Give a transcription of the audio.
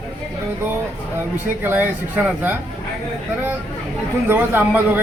तुम्ही तो विषय केला आहे शिक्षणाचा, तर इथून जवळच अंबाजोगाई.